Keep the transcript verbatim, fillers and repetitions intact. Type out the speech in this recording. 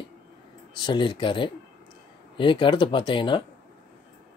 சொல்லியிருக்காரு. இதுக்கு அடுத்து பார்த்தீங்கன்னா.